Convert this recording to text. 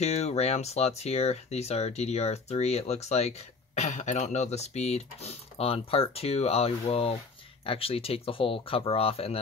Two RAM slots here. These are DDR3, it looks like. I don't know the speed. On part two, I will actually take the whole cover off and then